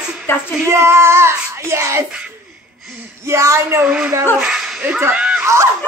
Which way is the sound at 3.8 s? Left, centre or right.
Centre.